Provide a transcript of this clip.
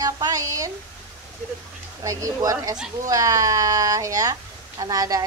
Ngapain? Lagi buat es buah ya. Karena ada.